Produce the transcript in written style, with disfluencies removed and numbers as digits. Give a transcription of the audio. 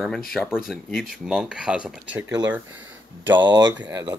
German Shepherds, and each monk has a particular dog that